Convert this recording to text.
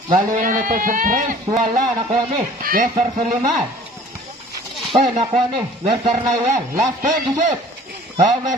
Mali na ito sa tres. Wala. Nakuha ni Mr. Suliman. Oy, nakuha ni Mr. Nayal. Last 10 to shoot. Oh,